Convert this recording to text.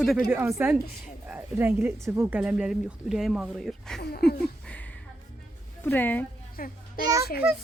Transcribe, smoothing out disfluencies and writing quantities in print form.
Bu dəfə deyir, "Ana, sən rəngli cıvıl qələmlərim yoxdur, ürəyim ağrıyır." Bu rəng. Ben şöyle.